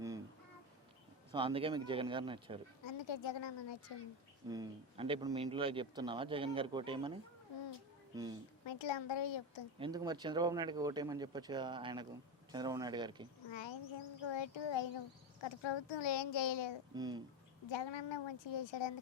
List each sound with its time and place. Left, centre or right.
1.3 s speech: centre
2.8 s speech: left
4.4 s speech: centre
8.1 s speech: centre
8.6 s speech: left
9.7 s speech: centre
13.5 s a child's voice: left
16.9 s speech: centre
17.7 s speech: left